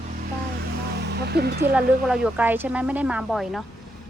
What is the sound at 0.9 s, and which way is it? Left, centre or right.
Speech, right.